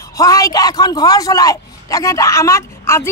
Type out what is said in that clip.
সহায়িকা এখন ঘৰ চলায়। তেখেতে আমাক আজি।